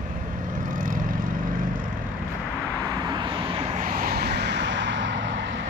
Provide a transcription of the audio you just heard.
(no speech)